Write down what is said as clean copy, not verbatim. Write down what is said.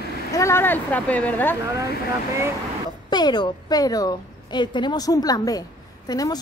Era la hora del frappé, ¿verdad? La hora del frappé. Pero tenemos un plan B. Tenemos